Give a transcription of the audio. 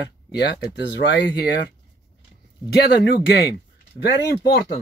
Yeah, it is right here. Get a new game. Very important.